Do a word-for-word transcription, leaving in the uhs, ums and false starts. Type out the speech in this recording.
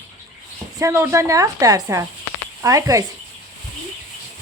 Sən orada nə axtarsan? Ay qız.